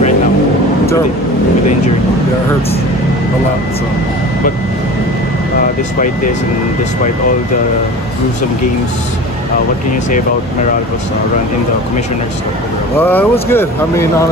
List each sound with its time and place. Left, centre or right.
5.9 s speech: left
13.0 s speech: centre